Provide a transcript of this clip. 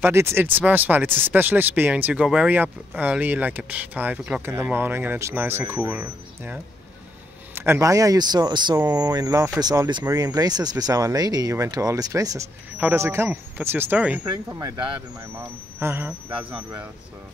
But it's worthwhile. It's a special experience. You go very up early, like at 5 o'clock in the morning, and it's nice and cool. Yeah. And why are you so in love with all these Marian places, with Our Lady? You went to all these places. How does it come? What's your story? I'm praying for my dad and my mom. Dad's not well, so.